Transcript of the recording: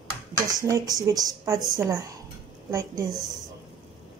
Just mix with spatula like this.